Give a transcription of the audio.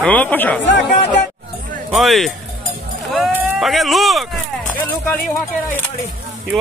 Vamos, poxa. Olha aí. Paguei Luca. Luca ali, o vaqueiro aí ali. E o